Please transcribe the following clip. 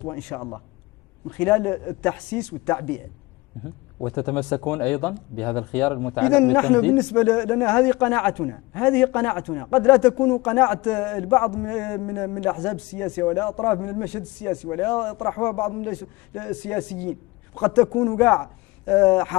وإن شاء الله من خلال التحسيس والتعبئة. وتتمسكون أيضا بهذا الخيار المتعلق إذا نحن بالنسبة لنا هذه قناعتنا، هذه قناعتنا، قد لا تكون قناعة البعض من الأحزاب السياسية ولا أطراف من المشهد السياسي ولا يطرحها بعض من السياسيين، وقد تكون قاع.